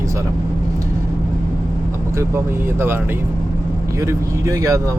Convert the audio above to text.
ഈ സ്ഥലം. നമുക്കിപ്പം ഈ എന്താ പറയണ്ടേ, ഈ ഒരു വീഡിയോയ്ക്കകത്ത്.